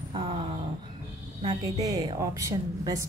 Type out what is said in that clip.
నాకైతే option best.